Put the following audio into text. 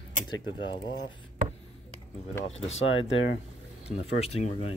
We take the valve off, move it off to the side there, and the first thing we're going